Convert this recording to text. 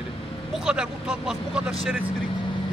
Bu kadar utanmaz, bu kadar şerefsiz bir.